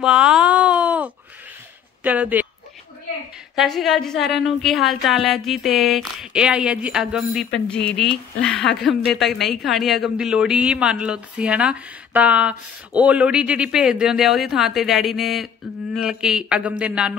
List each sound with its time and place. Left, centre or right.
0.0 s a sound: centre
2.0 s speech: centre
3.5 s a woman's voice: centre